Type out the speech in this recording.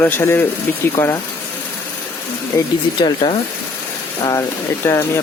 সালে বিক্রি করা এই ডিজিটালটা। আর এটা আমি।